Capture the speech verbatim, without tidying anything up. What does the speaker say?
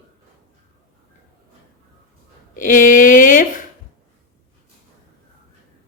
F.